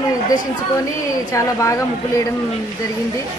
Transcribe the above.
ఉద్దేశించుకొని చాలా బాగా ముగ్గులు వేయడం జరిగింది.